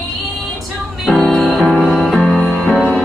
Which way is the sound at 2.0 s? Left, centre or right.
Centre.